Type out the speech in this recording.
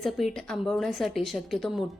पीठ आंबवण्यासाठी शक्यतो मोठी.